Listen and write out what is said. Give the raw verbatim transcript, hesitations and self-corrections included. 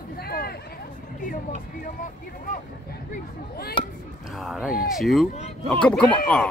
Beat him up, beat him up, beat him up. Ah, that ain't you. Oh, come on, come on. Oh.